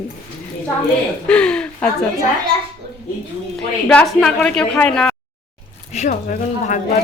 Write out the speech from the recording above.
আচ্ছা আচ্ছা, ব্রাশ না করে কেউ খায় না। সব এখন ভাগ।